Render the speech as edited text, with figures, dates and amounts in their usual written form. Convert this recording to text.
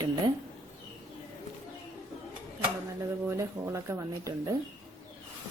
കണ്ടോ, നല്ലതുപോലെ ഹോളൊക്കെ വന്നിട്ടുണ്ട്.